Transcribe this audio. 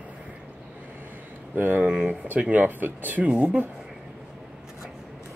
Then taking off the tube.